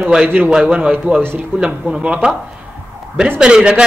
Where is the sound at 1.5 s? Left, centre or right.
Right.